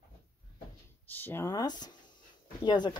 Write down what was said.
Сейчас. Я